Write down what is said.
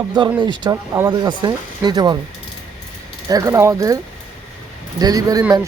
সব ধরনের স্ট্যান্ড আমাদের কাছে নিতে পারবে। এখন আমাদের ডেলিভারি ম্যান।